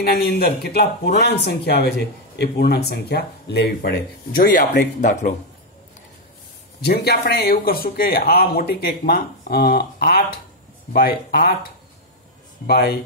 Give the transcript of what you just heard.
ની અંદર કેટલા પૂર્ણાંક સંખ્યા આવે છે એ પૂર્ણાંક સંખ્યા લેવી પડે. જોઈએ આપણે એક દાખલો. જેમ કે આપણે એવું કરશું કે આ મોટી કેકમાં 8 બાય 8 બાય.